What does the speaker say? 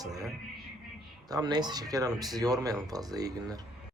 Ya. Tamam neyse Şeker Hanım, sizi yormayalım fazla. İyi günler.